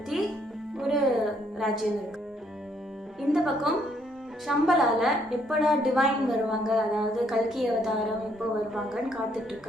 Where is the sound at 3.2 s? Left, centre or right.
Centre.